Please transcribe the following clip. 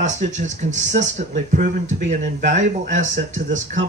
Bostitch has consistently proven to be an invaluable asset to this company.